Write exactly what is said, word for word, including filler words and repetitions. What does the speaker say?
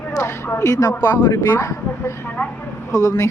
І на пагорбі головний.